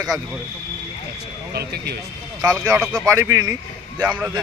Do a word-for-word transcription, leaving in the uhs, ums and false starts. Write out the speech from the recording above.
কাজ করে। আচ্ছা, কালকে কি হয়েছে? কালকে হঠাৎ করে বাড়ি ফিরিনি, যে আমরা।